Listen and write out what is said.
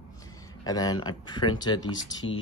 And then I printed these